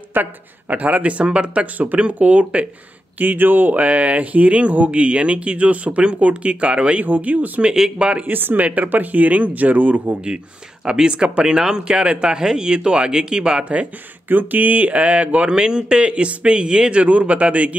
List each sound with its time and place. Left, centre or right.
0.1 s speech: right
3.2 s speech: right
3.8 s speech: right
7.1 s speech: right
10.9 s speech: right
14.3 s speech: right
17.0 s speech: right